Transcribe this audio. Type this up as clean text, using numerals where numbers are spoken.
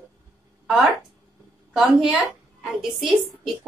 Earth, come here, and this is